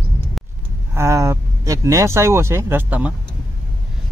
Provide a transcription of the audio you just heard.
આ એક નેસ આવ્યો છે રસ્તામાં.